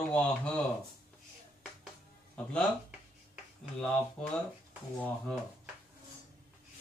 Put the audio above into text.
मतलब लापरवाह।